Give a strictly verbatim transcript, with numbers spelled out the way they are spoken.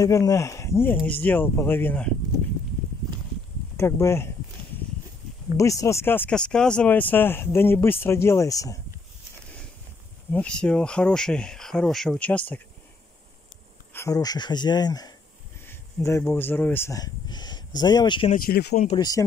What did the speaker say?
Наверное, не, не сделал половину. Как бы быстро сказка сказывается, да не быстро делается. Ну все, хороший, хороший участок. Хороший хозяин. Дай бог здоровья. Заявочки на телефон плюс семь.